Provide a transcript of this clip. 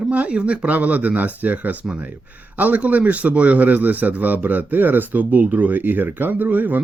І в них правила династія Хасмонеїв. Але коли між собою гризлися два брати, Аристобул II і Гіркан II, вони